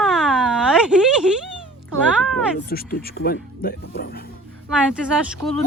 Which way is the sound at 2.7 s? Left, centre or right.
Left.